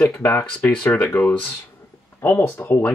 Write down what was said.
Thick back spacer that goes almost the whole length.